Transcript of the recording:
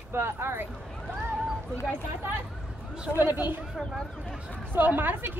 But all right. So you guys got that? It's gonna be for modification. So modification.